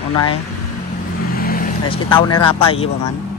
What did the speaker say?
Ngono ae. Wis ki taune rapa iki, Paman.